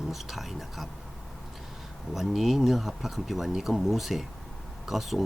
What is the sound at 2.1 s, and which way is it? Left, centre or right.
Speech, centre.